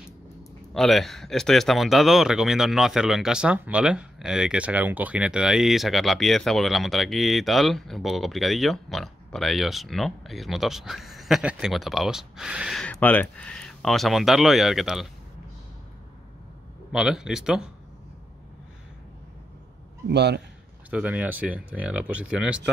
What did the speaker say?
Vale, esto ya está montado, os recomiendo no hacerlo en casa, ¿vale? Hay que sacar un cojinete de ahí, sacar la pieza, volverla a montar aquí y tal. Es un poco complicadillo. Bueno, para ellos no, Xmotors. 50 pavos. Vale, vamos a montarlo y a ver qué tal. Vale, listo. Vale. Esto tenía, sí, tenía la posición esta.